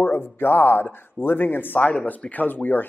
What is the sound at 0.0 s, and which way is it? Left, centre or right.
Speech, left.